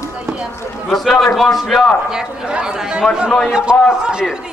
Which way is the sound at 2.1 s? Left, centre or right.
Centre.